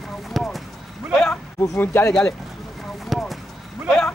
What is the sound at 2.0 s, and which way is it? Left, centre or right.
Speech, left.